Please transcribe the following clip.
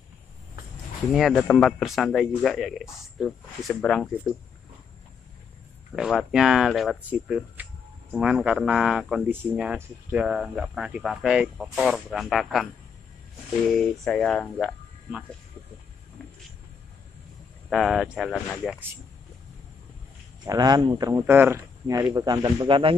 Sini ada tempat bersantai juga ya guys, tuh di seberang situ. Lewatnya lewat situ. Cuman karena kondisinya sudah nggak pernah dipakai, kotor, berantakan, jadi saya nggak masuk situ. Kita jalan aja ke sini, jalan muter-muter nyari bekantan. Bekantan.